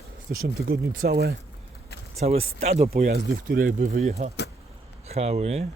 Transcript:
W zeszłym tygodniu całe stado pojazdów, które by wyjechały.